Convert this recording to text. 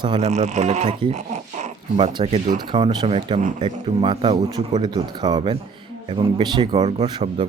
হলে আমরা বলে থাকি বাচ্চাকে দুধ খাওয়ানোর সময় একটু মাথা উঁচু করে দুধ খাওয়াবেন এবং বেশি গড়গড় শব্দ।